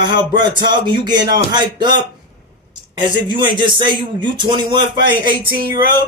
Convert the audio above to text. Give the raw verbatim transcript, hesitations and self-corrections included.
How bruh talking, you getting all hyped up as if you ain't just say you you twenty-one fighting eighteen year old.